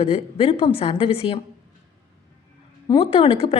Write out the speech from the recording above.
விருப்பம் சார்ந்த விஷயம். மூத்தவனுக்கு.